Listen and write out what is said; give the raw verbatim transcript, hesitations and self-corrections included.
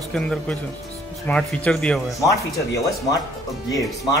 उसके अंदर कुछ स्मार्ट फीचर दिया हुआ है। स्मार्ट फीचर दिया हुआ है, स्मार्ट ये स्मार्ट।